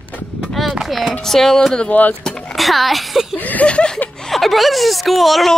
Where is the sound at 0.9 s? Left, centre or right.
Centre.